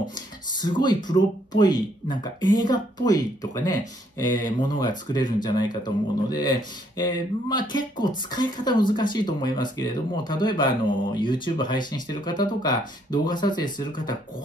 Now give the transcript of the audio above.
すごいプロっぽい、なんか映画っぽいとかね、ものが作れるんじゃないかと思うので、まあ結構使い方難しいと思いますけれども、例えばYouTube 配信してる方とか動画撮影する方、こ